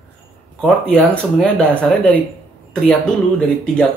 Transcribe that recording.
Chord yang sebenarnya dasarnya dari triad dulu, dari tiga.